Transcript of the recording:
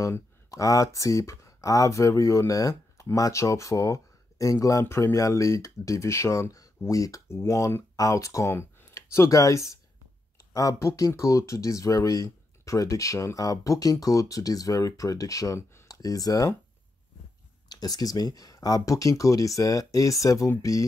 Our tip, our very own matchup for England Premier League Division Week 1 outcome. So guys, our booking code to this very prediction, our booking code to this very prediction is excuse me, our booking code is A7B.